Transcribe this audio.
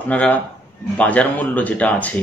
আপনারা বাজার মূল্য যেটা আছে।